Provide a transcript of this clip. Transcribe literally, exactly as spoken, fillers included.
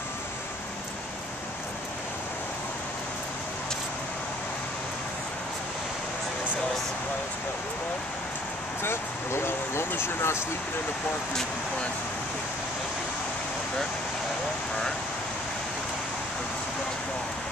Are we all in compliance with that rule now? What's that? Long as, long as you're not sleeping in the park, you're in compliance with the rule. Thank you. Okay? All right. All right. Because it's about dawn.